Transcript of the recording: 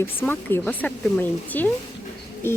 Смаки в асортименті.